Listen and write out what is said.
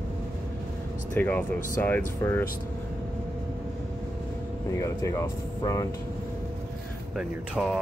Let's take off those sides first. Then you got to take off the front, then your top.